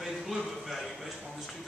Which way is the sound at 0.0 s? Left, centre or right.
Centre.